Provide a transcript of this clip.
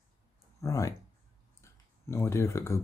Right. No idea if it'll go